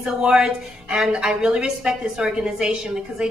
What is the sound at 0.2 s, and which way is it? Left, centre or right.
A woman's voice, right.